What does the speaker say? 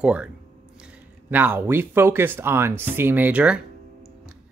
Chord. Now, we focused on C major.